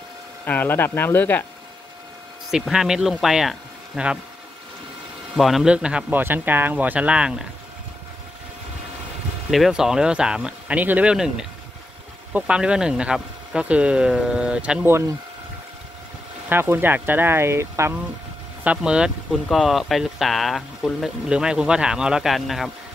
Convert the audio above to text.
ระดับน้ำลึกอ่ะ15 เมตรลงไปอ่ะนะครับ บ่อน้ำลึกนะครับ บ่อชั้นกลาง บ่อชั้นล่างนะ เลเวล2เลเวล3อ่ะอันนี้คือเลเวล1เนี่ย พวกปั๊มเลเวล1นะครับ ก็คือชั้นบน ถ้าคุณอยากจะได้ปั๊ม submerse คุณก็ไปศึกษาคุณหรือไม่คุณก็ถามเอาแล้วกันนะครับ